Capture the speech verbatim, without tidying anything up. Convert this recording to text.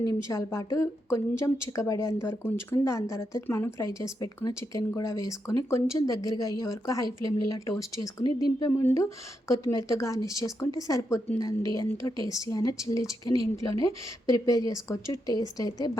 నిమిషాల పాటు కొంచెం చిక్కబడేంత వరకు ఉంచుకుని దాని తర్వాత మనం ఫ్రై చేసి పెట్టుకున్న చికెన్ కూడా వేసుకొని కొంచెం దగ్గరగా అయ్యే వరకు హై ఫ్లేమ్లో ఇలా టోస్ట్ చేసుకుని దింపే ముందు కొత్తిమీరతో గార్నిష్ చేసుకుంటే సరిపోతుందండి. ఎంతో టేస్టీ అయిన చిల్లీ చికెన్ ఇంట్లోనే ప్రిపేర్ చేసుకోవచ్చు. టేస్ట్ అయితే.